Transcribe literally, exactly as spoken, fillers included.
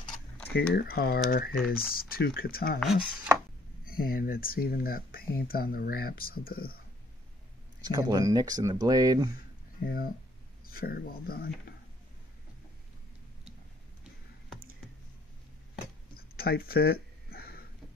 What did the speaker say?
Here are his two katanas, and it's even got paint on the wraps of the There's a couple of nicks in the blade. Yeah, it's very well done. Tight fit.